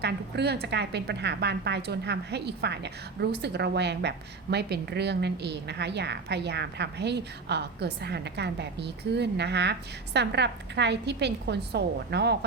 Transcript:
กันทุกเรื่องจะกลายเป็นปัญหาบานปลายจนทำให้อีกฝ่ายเนี่ยรู้สึกระแวงแบบไม่เป็นเรื่องนั่นเองนะคะ อย่าพยายามทำให้เกิดสถานการณ์แบบนี้ขึ้นนะคะสำหรับใครที่เป็นคนโสดเนาะก็